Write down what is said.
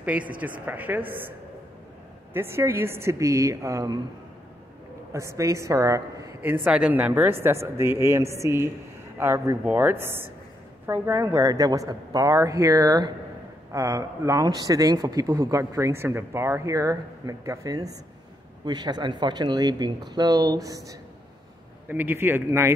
Space is just precious. This here used to be a space for our insider members. That's the AMC rewards program, where there was a bar here, lounge sitting for people who got drinks from the bar here, McGuffin's, which has unfortunately been closed. Let me give you a nice